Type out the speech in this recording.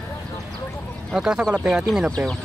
Acá saco la pegatina y lo pego.